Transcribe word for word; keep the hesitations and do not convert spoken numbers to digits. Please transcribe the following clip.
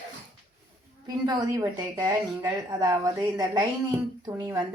பின்பகுதி வெட்டைக்க நீங்கள் அதாவது இந்த லைனிங் துணி வந்து.